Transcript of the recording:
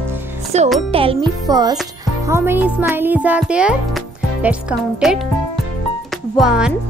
So tell me first, how many smileys are there? Let's count it. 1,